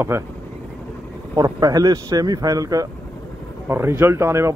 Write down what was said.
है और पहले सेमीफाइनल का रिजल्ट आने में।